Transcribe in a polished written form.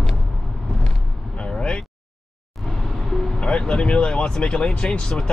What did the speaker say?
All right. All right, letting me know that it wants to make a lane change. So with